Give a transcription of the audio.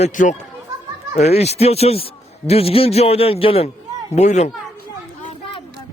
Yok. İstiyorsanız düzgünce oynayın gelin. Buyurun.